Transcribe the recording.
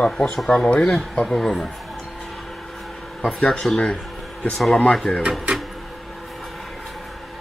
Πόσο καλό είναι θα το δούμε. Θα φτιάξουμε και σαλαμάκια εδώ.